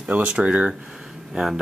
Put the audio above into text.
Illustrator, and